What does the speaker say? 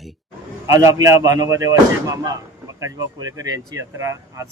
आज आपल्या भानोबा देवाचे मामा मक्काजीबाव कोळेकर यांची यात्रा आज.